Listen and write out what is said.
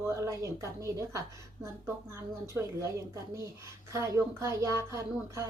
อะไรอย่างกันนี่เด้อค่ะ เงินตกงานเงินช่วยเหลืออย่างกันนี่ ค่ายงค่ายาค่านู่นค่า